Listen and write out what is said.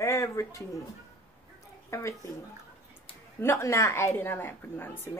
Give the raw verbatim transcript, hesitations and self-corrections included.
Everything. Everything. Nothing not hiding in my pregnancy.